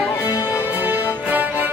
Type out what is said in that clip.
(no speech)